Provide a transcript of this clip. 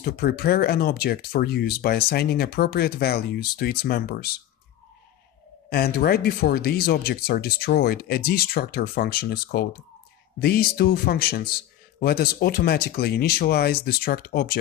To prepare an object for use by assigning appropriate values to its members. And right before these objects are destroyed, a destructor function is called. These two functions let us automatically initialize the struct object.